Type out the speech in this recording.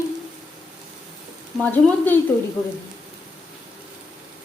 মাঝে মধ্যেই তৈরি করে দিই।